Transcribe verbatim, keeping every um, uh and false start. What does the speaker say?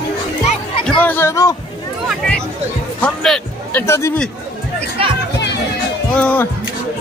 কিমান আছে এইটো? হাণ্ড্ৰেড। একটা দিবি। হয় হয়।